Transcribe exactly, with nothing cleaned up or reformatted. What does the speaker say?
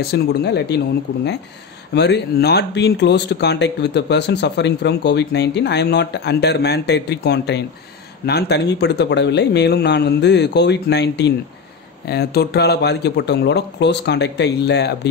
எஸ்ன்னு கொடுங்க, இல்லாட்டி நோன்னு கொடுங்க. அது மாதிரி not been close to contact with a person suffering from COVID nineteen, I am not under mandatory quarantine. நான் தனிமைப்படுத்தப்படவில்லை, மேலும் நான் வந்து கோவிட் நைன்டீன் தொற்றால் பாதிக்கப்பட்டவங்களோட க்ளோஸ் கான்டாக்டாக இல்லை அப்படி.